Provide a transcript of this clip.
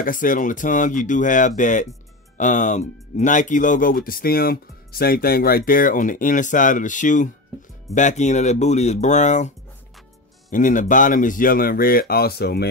Like I said, on the tongue, you do have that Nike logo with the stem. Same thing right there on the inner side of the shoe. Back end of the booty is brown. And then the bottom is yellow and red also, man.